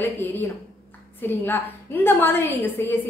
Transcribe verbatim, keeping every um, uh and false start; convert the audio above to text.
விளக்கு எரியணும், சரிங்களா? இந்த மாதிரி நீங்கள் செய்ய.